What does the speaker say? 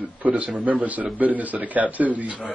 Put us in remembrance of the bitterness of the captivity.